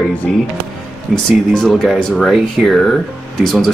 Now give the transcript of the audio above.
Crazy. You can see these little guys right here. These ones are